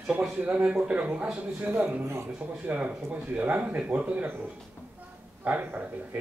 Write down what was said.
Somos ciudadanos de Puerto de la Cruz. Ah, somos ciudadanos. No, no, no somos ciudadanos, somos ciudadanos de Puerto de la Cruz. ¿Vale? Para que la gente